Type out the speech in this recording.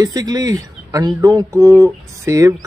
Basically अंडों को save.